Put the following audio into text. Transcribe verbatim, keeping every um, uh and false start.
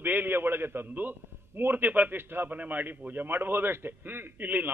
ಬೇಲಿಯ ಒಳಗೆ ತಂದು ಮೂರ್ತಿ ಪ್ರತಿಷ್ಠಾಪನೆ ಮಾಡಿ ಪೂಜೆ ಮಾಡಬಹುದಷ್ಟೇ. ಇಲ್ಲಿ.